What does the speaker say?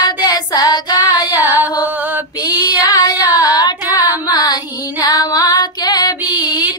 देश गया हो पिया 8 महीनावा के बीत।